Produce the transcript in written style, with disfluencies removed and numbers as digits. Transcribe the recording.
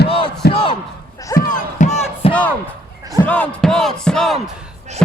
Pod sąd! Rząd pod sąd! Rząd pod sąd!